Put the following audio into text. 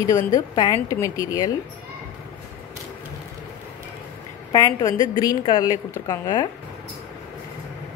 இது வந்து pant material. Pant வந்து க்ரீன் கலர்லேயே கொடுத்துருக்காங்க.